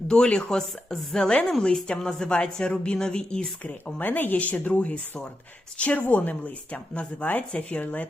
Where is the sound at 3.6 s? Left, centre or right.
Left.